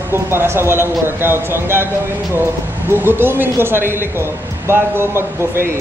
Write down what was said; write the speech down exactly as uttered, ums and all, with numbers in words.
Kumpara sa walang workout. So ang gagawin ko, gugutumin ko sarili ko bago mag-buffet.